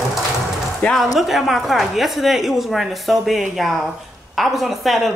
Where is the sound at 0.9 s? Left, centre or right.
Centre.